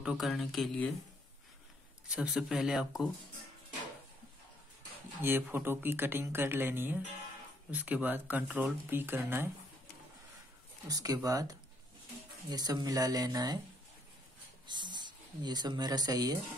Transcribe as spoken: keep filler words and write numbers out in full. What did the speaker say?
Photo करने के लिए सबसे पहले आपको ये फोटो की कटिंग कर लेनी है। उसके बाद कंट्रोल पी करना है। उसके बाद ये सब मिला लेना है। ये सब मेरा सही है।